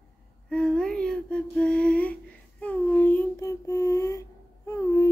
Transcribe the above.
How are you, baby? How are you, baby? How are